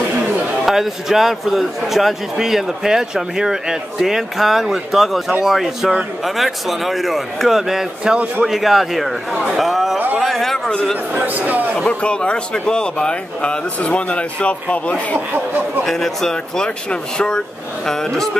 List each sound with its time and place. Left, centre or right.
0.7 s a man's voice: centre
11.1 s speech: right
11.9 s a man's voice: left
15.8 s speech: centre